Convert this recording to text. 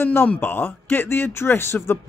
The number, get the address of the